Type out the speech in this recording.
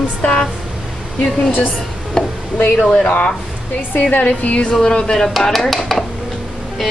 Stuff, you can just ladle it off. They say that if you use a little bit of butter,